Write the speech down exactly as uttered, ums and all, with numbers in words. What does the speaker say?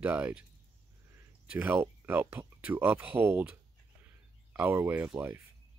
Died to help, help to uphold our way of life.